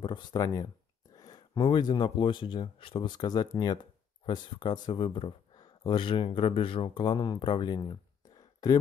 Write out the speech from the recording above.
В стране. Мы выйдем на площади, чтобы сказать «нет» фальсификации выборов, лжи, грабежу, клановому правлению.